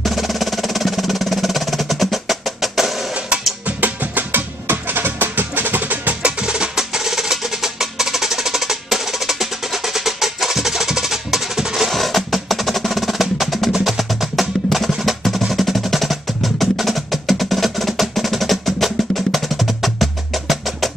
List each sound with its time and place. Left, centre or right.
0.0 s music: centre
3.6 s music: right
4.6 s music: right
6.2 s percussion: right
6.7 s music: centre
11.9 s music: centre